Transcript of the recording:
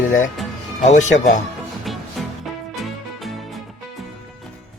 आहे, अवश्य पहा.